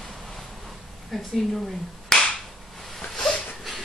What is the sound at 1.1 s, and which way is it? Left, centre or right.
Speech, centre.